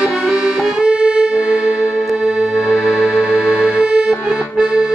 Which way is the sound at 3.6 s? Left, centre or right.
Centre.